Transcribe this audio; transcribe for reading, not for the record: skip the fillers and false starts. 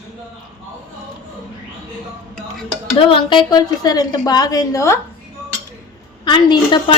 వంకాయ కూర చూసారు ఎంత బాగైందో. అండ్ దీంతో పాటు.